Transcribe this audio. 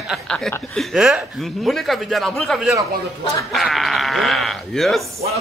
Eh? Mulika vijana, mulika vijana kwanza tu. Ah, yes.